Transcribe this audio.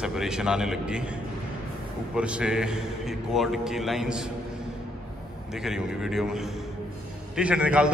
Separation आने लग गई। ऊपर से ये क्वाड की लाइंस दिख रही होंगी वीडियो में। टी शर्ट निकाल।